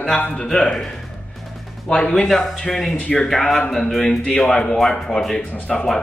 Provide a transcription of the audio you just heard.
Nothing to do. Like, you end up turning to your garden and doing DIY projects and stuff like